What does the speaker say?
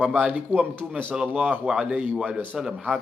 Kwamba alikuwa Mtume sallallahu alaihi wa alihi wasallam.